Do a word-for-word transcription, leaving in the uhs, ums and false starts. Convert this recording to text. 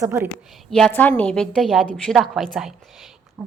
भरीत याचा नैवेद्य या दिवशी दाखवायचा आहे.